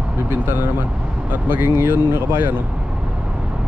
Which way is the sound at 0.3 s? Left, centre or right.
Right.